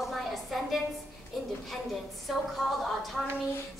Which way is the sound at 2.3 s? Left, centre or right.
Centre.